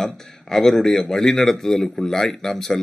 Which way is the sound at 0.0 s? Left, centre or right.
Centre.